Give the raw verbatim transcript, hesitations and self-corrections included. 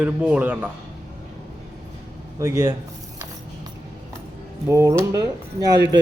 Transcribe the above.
ഒരു ബോൾ കണ്ട നോക്കിയേ, ബോളുണ്ട് ഞാലിട്ട്.